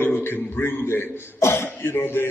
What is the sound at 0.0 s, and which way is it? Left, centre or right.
A man's voice, left.